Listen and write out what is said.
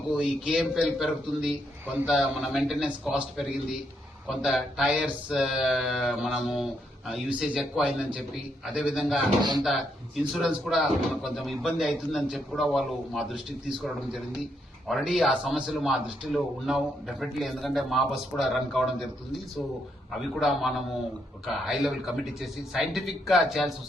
ఈ కేఎంపీఎల్ పెరుగుతుంది, కొంత మన మెయింటెనెన్స్ కాస్ట్ పెరిగింది, కొంత టైర్స్ మనము యూసేజ్ ఎక్కువ అయిందని చెప్పి, అదేవిధంగా కొంత ఇన్సూరెన్స్ కూడా మనకు కొంచెం ఇబ్బంది అవుతుందని చెప్పి కూడా వాళ్ళు మా దృష్టికి తీసుకురావడం జరిగింది. ఆల్రెడీ ఆ సమస్యలు మా దృష్టిలో ఉన్నాము డెఫినెట్లీ, ఎందుకంటే మా బస్ కూడా రన్ కావడం జరుగుతుంది. సో అవి కూడా మనము ఒక high level committee చేసి సైంటిఫిక్ గా చేయాల్సి వస్తుంది.